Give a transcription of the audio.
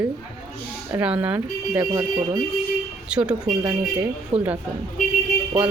রানার ব্যবহার করুন। ছোট ফুলদানিতে ফুল রাখুন। ওয়াল।